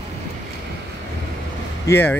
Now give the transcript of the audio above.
Yeah,